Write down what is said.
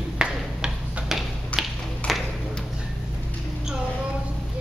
Call roll.